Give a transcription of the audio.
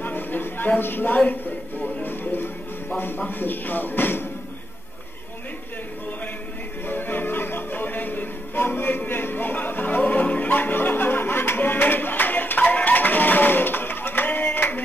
Verschleife, o Henrik, man macht es scharf. Womit denn, o Henrik, o Henrik, o Henrik, womit denn, o Henrik?